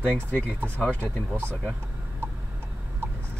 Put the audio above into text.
Denkst wirklich, das Haus steht im Wasser, gell? Es